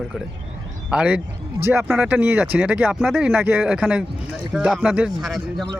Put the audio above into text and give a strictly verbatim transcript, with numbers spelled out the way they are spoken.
করে। আর এই যে আপনারা এটা নিয়ে যাচ্ছেন, এটা কি আপনাদেরই নাকি এখানে আপনাদের? সারাদিন যেমন।